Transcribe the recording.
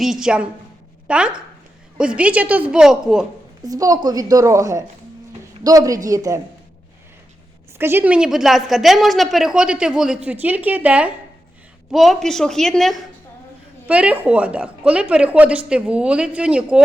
Узбіччям. Так? Узбіччя то збоку, збоку від дороги. Добре, діти. Скажіть мені, будь ласка, де можна переходити вулицю? Тільки де? По пішохідних переходах. Коли переходиш ти вулицю, ніколи.